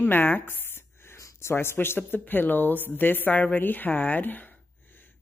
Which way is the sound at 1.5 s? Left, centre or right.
Left.